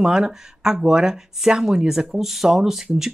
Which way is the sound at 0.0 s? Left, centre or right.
Centre.